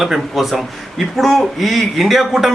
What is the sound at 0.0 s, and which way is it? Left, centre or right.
Speech, centre.